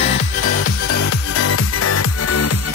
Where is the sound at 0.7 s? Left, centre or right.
Left.